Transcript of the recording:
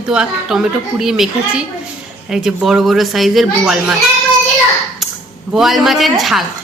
তো আর টমেটো পুড়িয়ে মেখেছি। আর এই যে বড় বড় সাইজের বোয়াল মাছ, বোয়াল মাছের ঝাল।